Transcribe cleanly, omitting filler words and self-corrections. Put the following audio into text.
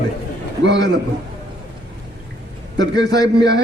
गुहागरला पण. तटकरे साहेब, मी आहे.